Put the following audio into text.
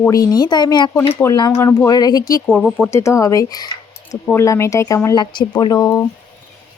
পরিনি, তাই আমি এখনই পরলাম, কারণ ভরে রেখে কী করবো, পরতে তো হবেই। তো পরলাম, এটাই কেমন লাগছে বলো।